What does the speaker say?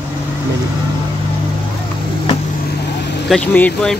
Kashmir point.